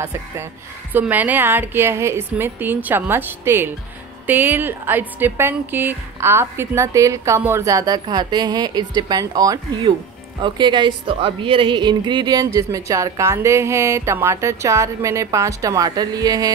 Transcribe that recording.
सकते हैं। सो मैंने ऐड किया है इसमें 3 चम्मच तेल। तेल it's depend कि आप कितना तेल कम और ज़्यादा खाते हैं, it's depend on you. Okay guys, तो अब ये रही इंग्रेडिएंट जिसमें 4 कांदे हैं, टमाटर 4, मैंने 5 टमाटर लिए हैं।